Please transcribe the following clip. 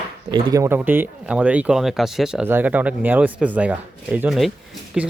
এইদিকে মোটামুটি আমাদের এই কলামের কাজ শেষ। আর জায়গাটা অনেক ন্যারো স্পেস জায়গা, এই জন্যই কিছু।